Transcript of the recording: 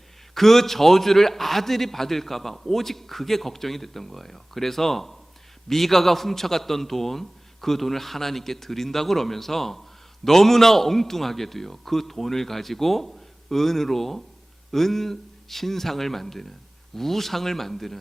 그 저주를 아들이 받을까봐 오직 그게 걱정이 됐던 거예요. 그래서 미가가 훔쳐갔던 돈, 그 돈을 하나님께 드린다고 그러면서 너무나 엉뚱하게도요, 그 돈을 가지고 은으로 은 신상을 만드는, 우상을 만드는.